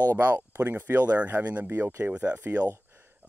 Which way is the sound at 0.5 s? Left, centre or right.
Right.